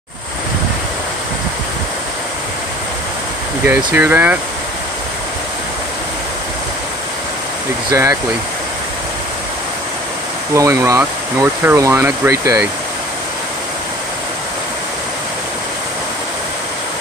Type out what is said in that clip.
You guys hear that? Exactly. Blowing Rock, North Carolina, great day.